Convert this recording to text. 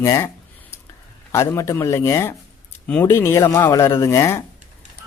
அது மட்டும் இல்லைங்க, முடி நீளமாக வளருதுங்க.